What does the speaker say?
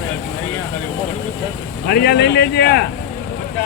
હરિયા લઈ લેજે.